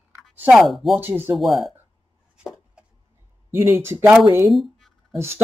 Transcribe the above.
So what is the work? You need to go in and stop.